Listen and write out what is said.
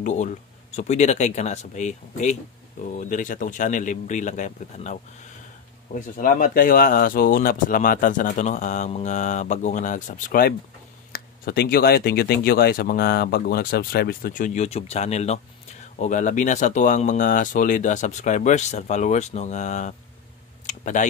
Duol. So pwede ra kay kana sabay, okay? So diri sa tong channel libre lang kay pagtanaw. Okay, so salamat kayo ha. So una, pasalamatan sa nato, no, ang mga bago nga nag-subscribe. So thank you kayo, thank you, thank you kayo sa mga bago nga nag-subscribe sa YouTube channel, no. O labi na sa tuang mga solid subscribers and followers, no, nga padayon.